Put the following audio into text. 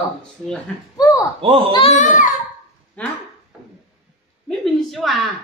出来。不。哦，妹妹。啊？妹妹，你洗碗。